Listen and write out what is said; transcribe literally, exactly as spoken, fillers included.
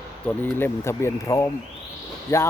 ตัวนี้เล่มทะเบียนพร้อม ยาว